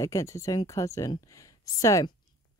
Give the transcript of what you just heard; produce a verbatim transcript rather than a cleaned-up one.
Against his own cousin. So.